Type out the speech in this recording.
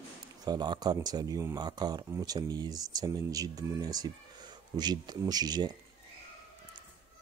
فالعقار نتاع اليوم عقار متميز، ثمن جد مناسب وجد مشجع.